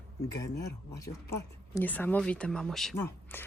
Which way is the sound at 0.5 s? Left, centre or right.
Left.